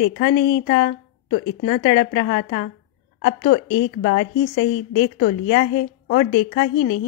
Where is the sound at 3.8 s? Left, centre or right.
Centre.